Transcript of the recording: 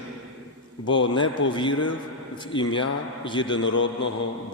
Бо не повірив в ім'я єдинородного.